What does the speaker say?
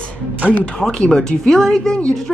Are you talking about? Do you feel anything? You just